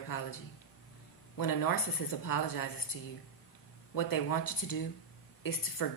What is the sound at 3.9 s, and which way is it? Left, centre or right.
A woman's voice, left.